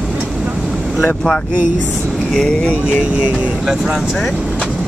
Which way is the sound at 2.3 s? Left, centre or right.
Centre.